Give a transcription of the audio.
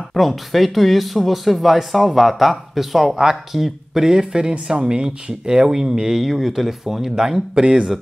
Pronto, feito isso, você vai salvar, tá? Pessoal, aqui preferencialmente é o e-mail e o telefone da empresa.